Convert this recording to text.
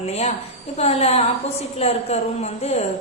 இல்லையா? இப்போ அதில் ஆப்போசிட்டில் இருக்க ரூம் வந்து